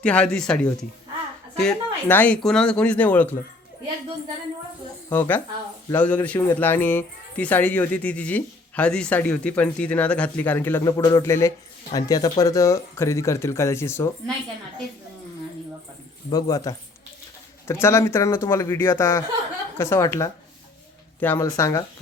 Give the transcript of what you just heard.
ती हळदीची साडी होती. ते नाही, कोणाला कोणीच नाही ओळखलं. एक दोन जणांनी ओळखलं. हो का? ब्लाऊज वगैरे शिवून घेतला आणि ती साडी जी होती ती तिची हळदीची साडी होती, पण ती तिने आता घातली, कारण की लग्न पुढं लोटलेले आणि ती आता परत खरेदी करतील कदाचित. सो नाही का ना, तेच आम्ही वापरणार. बघू आता. तर चला मित्रांनो, तुम्हाला व्हिडिओ आता कसा वाटला ते आम्हाला सांगा.